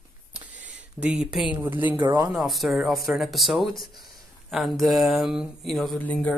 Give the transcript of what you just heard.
The pain would linger on after an episode, and it would linger.